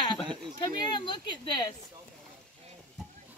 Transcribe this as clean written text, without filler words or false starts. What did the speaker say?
Come here and look at this.